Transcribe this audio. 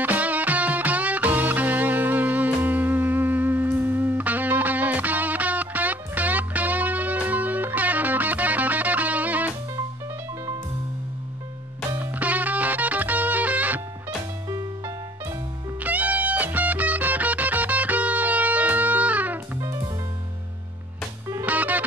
(no speech)